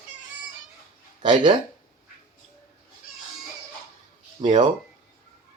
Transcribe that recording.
काय ग? मियाव.